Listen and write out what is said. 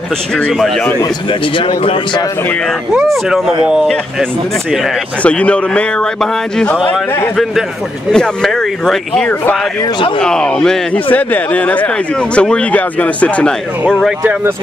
The street. My young ones next You gotta come down here, sit on the wall, and see it happen. So you know the mayor right behind you? Oh, he got married right here 5 years ago. Oh man, he said that, man. That's crazy. So where are you guys gonna sit tonight? We're right down this